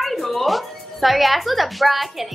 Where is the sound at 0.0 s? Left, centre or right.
Centre.